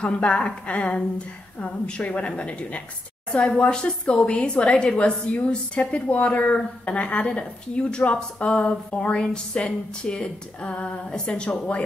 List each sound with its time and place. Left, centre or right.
0.0 s a woman's voice: centre